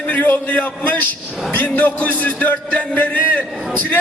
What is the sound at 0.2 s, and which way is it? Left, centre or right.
A man's voice, left.